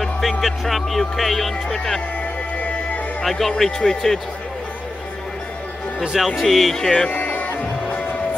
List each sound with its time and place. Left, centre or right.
0.4 s speech: centre
3.3 s a man's voice: centre
5.9 s speech: centre
7.1 s music: left